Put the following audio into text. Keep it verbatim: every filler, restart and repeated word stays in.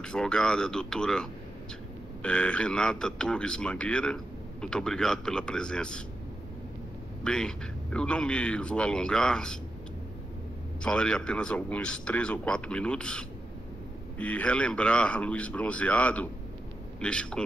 Advogada doutora eh, Renata Torres Mangueira, muito obrigado pela presença. Bem, eu não me vou alongar, falarei apenas alguns três ou quatro minutos e relembrar Luiz Bronzeado neste